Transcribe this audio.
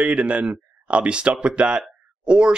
And then I'll be stuck with that. Or